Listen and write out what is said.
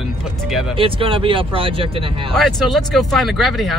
And put together. It's going to be a project and a half. All right, so let's go find the gravity house.